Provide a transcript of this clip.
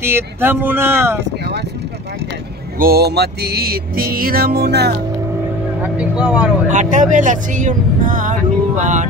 తీర్థమున Gomati తీరమున అటవెలసియున్నాడు.